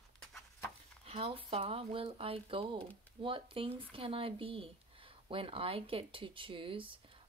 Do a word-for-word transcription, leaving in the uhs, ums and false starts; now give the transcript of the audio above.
How far will I go? What things can I be? When I get to choose.